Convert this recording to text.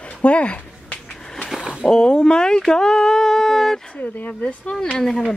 Where? Oh my god! They have two. They have this one and they have a